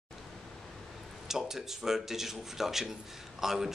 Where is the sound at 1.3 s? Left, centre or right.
Centre.